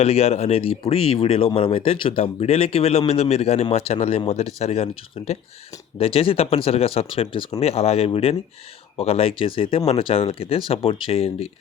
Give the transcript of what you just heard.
కలిగారు అనేది ఇప్పుడు ఈ వీడియోలో మనమైతే చూద్దాం. వీడియోలోకి వెళ్ళే ముందు మీరు కానీ మా ఛానల్ని మొదటిసారిగా చూస్తుంటే దయచేసి తప్పనిసరిగా సబ్స్క్రైబ్ చేసుకోండి. అలాగే వీడియోని ఒక లైక్ చేసి అయితే మన ఛానల్కి అయితే సపోర్ట్ చేయండి.